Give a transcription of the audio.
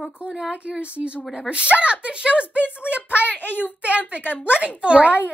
Or inaccuracies or whatever. Shut up! This show is basically a pirate AU fanfic. I'm living for it! Why